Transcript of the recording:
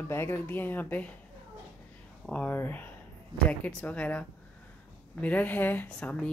Bag रख दिया यहाँ पे और जैकेट्स वगैरह, मिरर है सामने।